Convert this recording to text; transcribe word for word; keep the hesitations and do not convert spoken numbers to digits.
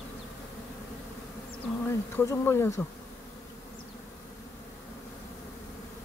아이, 도중 몰려서.